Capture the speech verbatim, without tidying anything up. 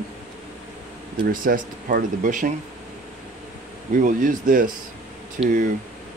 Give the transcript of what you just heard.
The recessed part of the bushing. We will use this to